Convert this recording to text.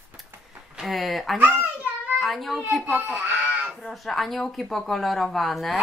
Aniołki proszę, aniołki pokolorowane.